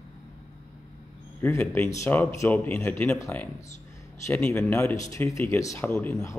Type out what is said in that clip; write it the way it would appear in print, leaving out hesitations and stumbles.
Ruth had been so absorbed in her dinner plans, she hadn't even noticed two figures huddled in the